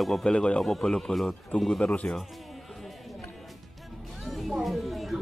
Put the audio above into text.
Kobel kaya apa bolo-bolo, tunggu terus ya.